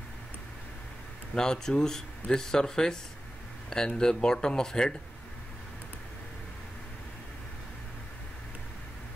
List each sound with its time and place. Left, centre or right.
1.3 s speech: centre